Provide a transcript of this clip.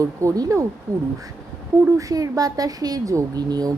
করিল পুরুষ, পুরুষের বাতাসে যোগিনীও।